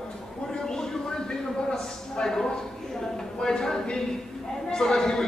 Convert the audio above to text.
Would you mind being embarrassed by God for a time being, so that He will